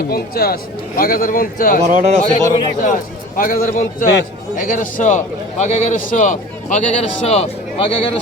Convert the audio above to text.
50, 5050। আমার অর্ডার আছে, বড়। 50, 5050, 1100, 1100, 1100, 1100।